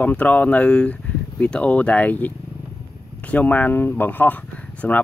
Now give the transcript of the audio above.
គាំទ្រនៅវីដេអូដែលខ្ញុំបានបង្ហោះសម្រាប់។